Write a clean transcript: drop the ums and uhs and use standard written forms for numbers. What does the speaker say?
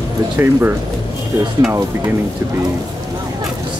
The chamber is now beginning to be